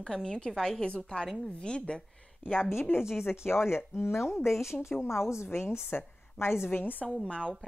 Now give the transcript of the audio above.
Um caminho que vai resultar em vida. E a Bíblia diz aqui, olha, não deixem que o mal os vença, mas vençam o mal.